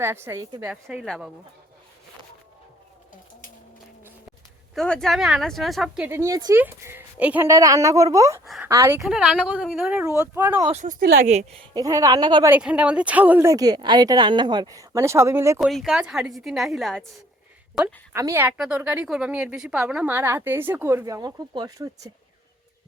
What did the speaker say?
ব্যবসায়ী, একে ব্যবসায়ী লাগাবো। তো হচ্ছে আমি আনাজ টানাজ সব কেটে নিয়েছি, এইখানটায় রান্না করব। আর এখানে রান্না করবো কিন্তু ওখানে রোদ পড়ানো অস্বস্তি লাগে। এখানে রান্না করবো, আর এখানটা আমাদের ছাগল থাকে, আর এটা রান্নাঘর, মানে সবাই মিলে করি কাজ, হাড়ি জিতি নাহি লাজ। বল, আমি একটা তরকারি করবো, আমি এর বেশি পারবো না, মা রাতে এসে করবে, আমার খুব কষ্ট হচ্ছে।